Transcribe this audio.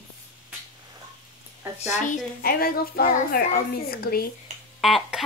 Assassin. Everybody go follow her on Musical.ly at.